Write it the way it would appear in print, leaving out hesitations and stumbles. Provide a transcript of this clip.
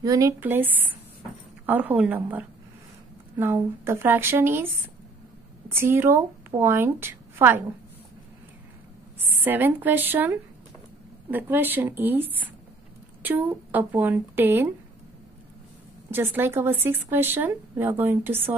Unit place or whole number. Now the fraction is 0.5. Seventh question. The question is 2 upon 10. Just like our sixth question, we are going to solve.